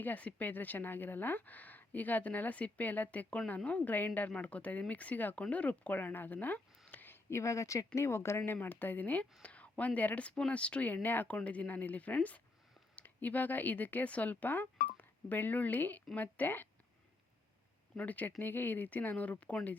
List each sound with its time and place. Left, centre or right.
0.0 s speech: left
7.3 s speech: left
7.9 s speech: left
8.6 s speech: left
17.9 s speech: left